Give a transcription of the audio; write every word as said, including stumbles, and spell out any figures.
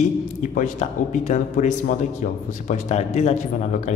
E pode estar optando por esse modo aqui, ó. Você pode estar desativando a localização.